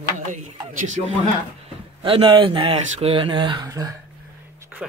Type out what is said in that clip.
Just you want my hat? No, nah, screw it, no.